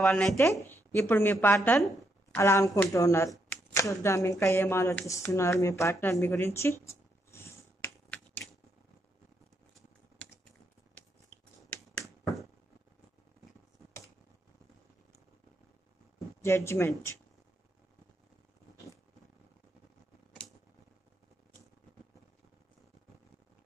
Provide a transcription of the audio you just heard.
వాళ్ళనైతే ఇప్పుడు మీ పార్ట్నర్ అలా అనుకుంటూ ఉన్నారు. చూద్దాం ఇంకా ఏం ఆలోచిస్తున్నారు మీ పార్ట్నర్ మీ గురించి. జడ్జ్మెంట్.